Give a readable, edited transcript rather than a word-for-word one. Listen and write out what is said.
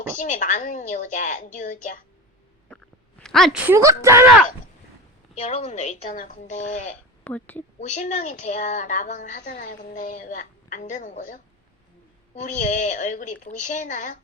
욕심이 많은 여자. 아, 죽었잖아! 여러분들 있잖아요. 근데 뭐지? 50명이 돼야 라방을 하잖아요. 근데 왜 안 되는 거죠? 우리의 얼굴이 보기 싫나요?